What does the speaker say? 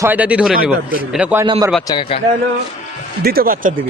6 দাঁতই ধরে নিব। এটা কয় নাম্বার বাচ্চা কাকা? এটা হলো দ্বিতীয় বাচ্চা দিবি।